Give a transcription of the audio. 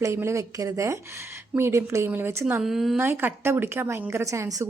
ഫ്ലെയിമിൽ വെക്കരുത്, മീഡിയം ഫ്ലെയിമിൽ വെച്ച് നന്നായി കട്ട പിടിക്കാൻ ഭയങ്കര ചാൻസ്.